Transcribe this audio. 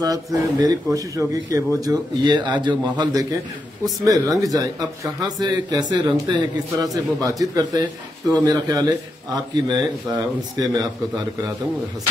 साथ मेरी कोशिश होगी कि वो जो ये आज जो माहौल देखें उसमें रंग जाए। अब कहाँ से कैसे रंगते हैं, किस तरह से वो बातचीत करते हैं, तो मेरा ख्याल है आपकी मैं उनसे मैं आपको तारुफ कराता हूँ।